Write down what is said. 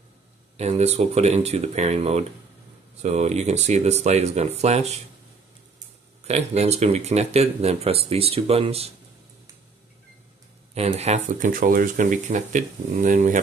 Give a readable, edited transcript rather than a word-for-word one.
And this will put it into the pairing mode. So you can see this light is going to flash. Okay, then it's going to be connected. Then press these two buttons. And half the controller is going to be connected. And then we have